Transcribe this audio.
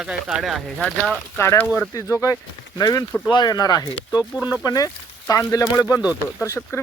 काही काड्या आहे, ह्या ज्या काड्यावरती जो काही नवीन फुटवा येणार आहे तो पूर्णपणे ताण दिल्यामुळे बंद होतो. तर शेतकरी.